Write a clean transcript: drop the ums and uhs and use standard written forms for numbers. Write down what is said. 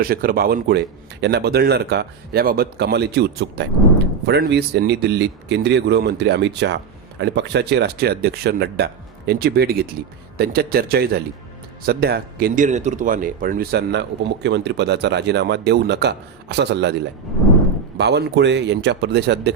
चंद्रशेखर बावनकुळे यांना बदलणार का, याबाबत कमालीची उत्सुकता आहे. फडणवीस यांनी दिल्लीत केंद्रीय गृहमंत्री अमित शहा आणि पक्षाचे राष्ट्रीय अध्यक्ष नड्डा यांची भेट घेतली. त्यांच्यात चर्चाही झाली. सध्या केंद्रीय नेतृत्वाने फडणवीसांना उपमुख्यमंत्रीपदाचा राजीनामा देऊ नका असा सल्ला दिलाय. बावनकुळे यांच्या प्रदेशाध्यक्ष.